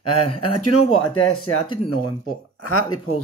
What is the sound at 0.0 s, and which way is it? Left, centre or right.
Speech, left.